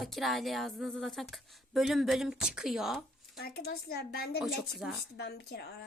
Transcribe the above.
Fakir aile yazdığınızda zaten bölüm bölüm çıkıyor. Arkadaşlar bende bile O çok güzel. çıkmıştı. Ben bir kere.